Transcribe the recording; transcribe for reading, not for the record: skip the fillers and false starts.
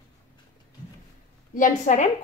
Llançarem.